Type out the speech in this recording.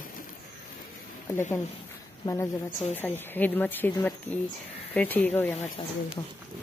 लेकिन मैंने ज़रा थोड़ी सारी खिदमत की, फिर ठीक हो गया मेरे साथ। देखो।